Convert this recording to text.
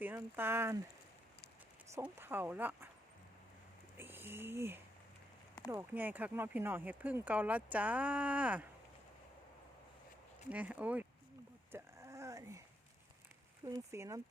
สีน้ำตาล ทรงเฒ่าละ อีดอกใหญ่คักเนาะพี่น้อง เห็ดผึ้งเกาลัดจ้า เนี่ย โอ้ย บ่จ้า นี่ ผึ้งสีน้ำ